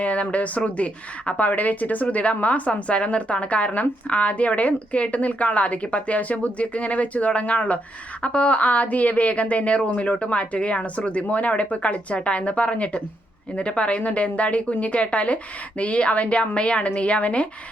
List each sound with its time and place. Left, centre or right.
0.0 s a woman's voice: left